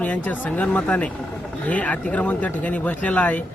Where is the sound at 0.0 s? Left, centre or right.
Centre.